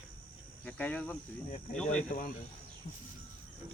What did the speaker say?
काय बांधतो? इथं बांधायचं.